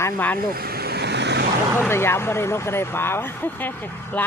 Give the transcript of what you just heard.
หมานๆ ลูก เป็นคนสยามบ่ได้นกก็ได้ปลาวะ